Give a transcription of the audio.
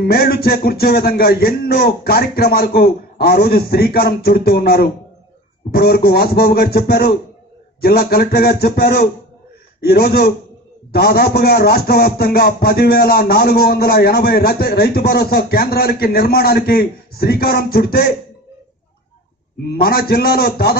మేళ్లు చేకూర్చే విధంగా ఎన్నో కార్యక్రమాలకు ఆ రోజు శ్రీకారం చుడుతూ ఉన్నారు. ఇప్పటి వరకు వాసుబాబు గారు చెప్పారు, జిల్లా కలెక్టర్ గారు చెప్పారు. ఈరోజు దాదాపుగా రాష్ట్ర వ్యాప్తంగా 10,480 రైతు భరోసా కేంద్రాలకి నిర్మాణానికి శ్రీకారం చుడితే మన జిల్లాలో దాదాపు